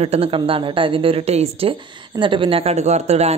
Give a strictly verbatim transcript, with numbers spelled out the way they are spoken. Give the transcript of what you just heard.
ഇട്ട് നിൽക്കുന്നതാണ് കേട്ടോ ഇതിന്റെ ഒരു ടേസ്റ്റ്. എന്നിട്ട് പിന്നെ കടുക് വറുത്തിടാൻ.